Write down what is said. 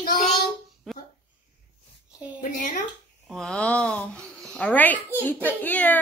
No. Banana? Wow. All right, eat the ear.